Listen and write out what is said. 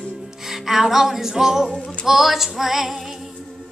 Out on his old porch swing.